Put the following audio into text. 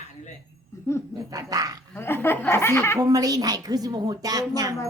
นี่แหละ ตาตา สีพรหมลีนให้คือสิบ่ฮู้จักหยัง